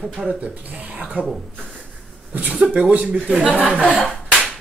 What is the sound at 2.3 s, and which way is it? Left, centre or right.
Speech, right.